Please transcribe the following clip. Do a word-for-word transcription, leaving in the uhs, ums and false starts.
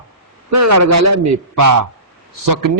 တေရကလည်းမေပါစက